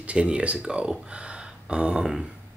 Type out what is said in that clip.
10 years ago.